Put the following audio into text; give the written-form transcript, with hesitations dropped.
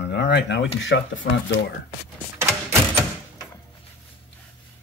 All right, now we can shut the front door.